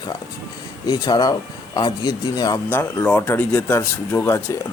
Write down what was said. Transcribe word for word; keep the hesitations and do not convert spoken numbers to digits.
আছে। এছাড়াও আজকের দিনে আপনার লটারি জেতার সুযোগ আছে।